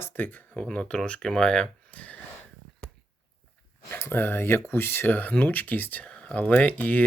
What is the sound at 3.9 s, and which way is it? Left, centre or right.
Speech, left.